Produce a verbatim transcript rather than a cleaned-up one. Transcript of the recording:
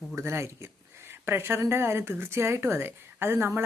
കൂടുതലായിരിക്കും. പ്രഷറിൻ്റെ കാര്യം തീർച്ചയായിട്ടും അതെ. അത് നമ്മൾ.